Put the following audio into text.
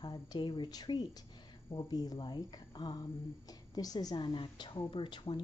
day retreat will be like. This is on October